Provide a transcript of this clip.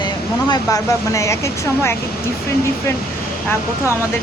মনে হয় বারবার মানে এক এক সময় এক এক ডিফারেন্ট ডিফারেন্ট কোথাও আমাদের।